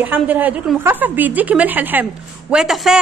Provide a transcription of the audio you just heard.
حمض الهيدروكلوريك المخفف بيديكي ملح الحمض ويتفاعل.